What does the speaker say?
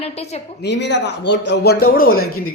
చెప్పు. నీ మీద వడ్డ కూడా పోలేను కిందికి.